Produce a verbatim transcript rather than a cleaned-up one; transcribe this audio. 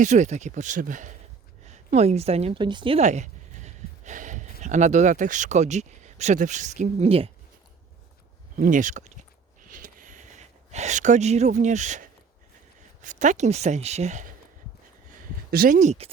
Nie czuję takiej potrzeby. Moim zdaniem to nic nie daje. A na dodatek szkodzi przede wszystkim mnie. Mnie szkodzi. Szkodzi również w takim sensie, że nikt